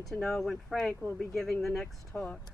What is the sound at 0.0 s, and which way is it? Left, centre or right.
Speech, centre.